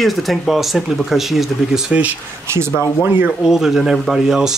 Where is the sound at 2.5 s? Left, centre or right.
Right.